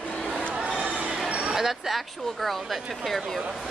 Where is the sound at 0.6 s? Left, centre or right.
Right.